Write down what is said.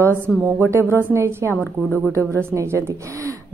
ମୁଁ ଗୋଟେ ବ୍ରସ୍ ନେଇଛି, ଆମର ଗୁଡୁ ଗୋଟେ ବ୍ରସ୍ ନେଇଛନ୍ତି।